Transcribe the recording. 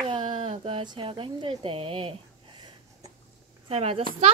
아가 재아가 힘들대. 잘 맞았어?